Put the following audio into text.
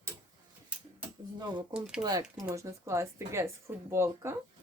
Знову комплект можна скласти Guess футболка.